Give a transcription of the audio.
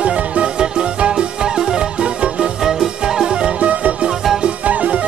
(no speech)